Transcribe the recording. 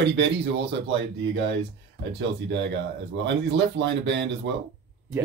Betties, who also play at Deergaze, and Chelsea Dagger as well. And is Left Lane a band as well?